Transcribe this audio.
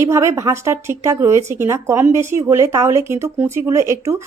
এইভাবে ভাঁজটা ঠিকঠাক রয়েছে কিনা, কম বেশি হলে তাহলে কিন্তু কুঁচিগুলো একটু